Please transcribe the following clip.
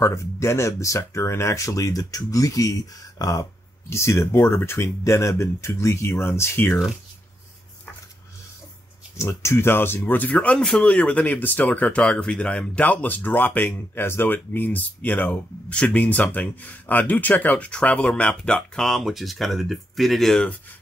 Part of Deneb sector, and actually the Tugliki, you see the border between Deneb and Tugliki runs here. The 2,000 worlds. If you're unfamiliar with any of the stellar cartography that I am doubtless dropping as though it means, you know, should mean something, do check out travelermap.com, which is kind of the definitive